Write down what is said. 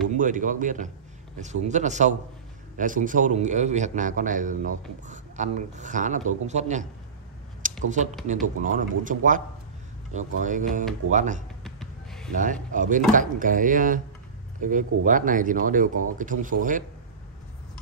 40 thì các bác biết rồi. Đấy, xuống rất là sâu. Đấy, xuống sâu đồng nghĩa với việc là con này nó ăn khá là tốn công suất nha. Công suất liên tục của nó là 400W. Có cái củ bát này. Đấy, ở bên cạnh cái củ bát này thì nó đều có cái thông số hết.